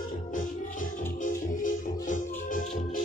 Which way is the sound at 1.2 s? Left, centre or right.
Left.